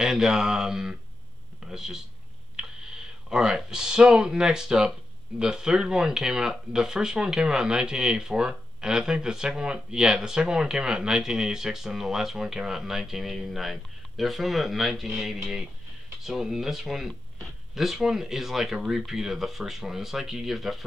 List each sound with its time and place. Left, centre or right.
0.0 s speech: centre
3.3 s speech: centre